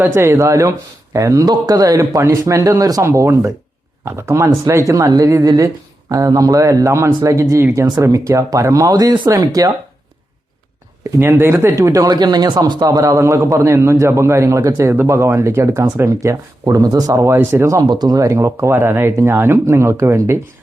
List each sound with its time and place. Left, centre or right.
0.0 s a man's voice: right
3.0 s a man's voice: right
5.0 s a man's voice: right
11.0 s speech: right
11.8 s a man's voice: right
12.1 s a man's voice: right
17.8 s speech: right
18.2 s a man's voice: right